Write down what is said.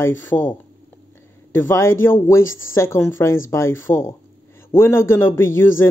By 4. Divide your waist circumference by 4. We're not going to be using